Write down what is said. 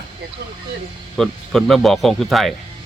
เดี๋ยวทุนขึ้น เพิ่นมาบอกโค้งสุดท้าย